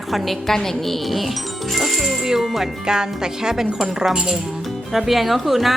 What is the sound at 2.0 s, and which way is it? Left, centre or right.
Speech, centre.